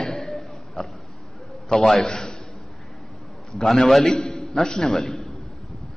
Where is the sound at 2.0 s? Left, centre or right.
Left.